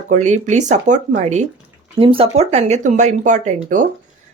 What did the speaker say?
ಮಾಡ್ಕೊಳ್ಳಿ, please support ಮಾಡಿ. ನಿಮ್ಮ ಸಪೋರ್ಟ್ ನನಗೆ ತುಂಬ ಇಂಪಾರ್ಟೆಂಟು.